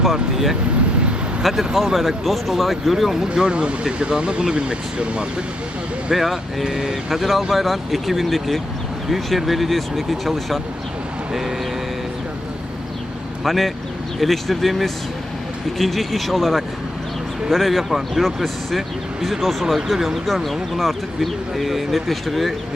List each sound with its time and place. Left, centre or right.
0.0 s speech: centre
3.2 s speech: right
6.1 s speech: centre
6.7 s speech: centre
7.1 s speech: centre
13.4 s speech: centre